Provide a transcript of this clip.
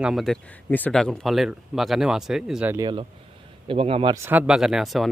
আমাদের মিশ্র ড্রাগন ফলের বাগানেও আছে ইসরায়েলি ইয়েলো, এবং আমার ছাদ বাগানে আছে অনেক।